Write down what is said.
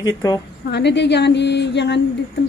Gitu. Makanya dia jangan di.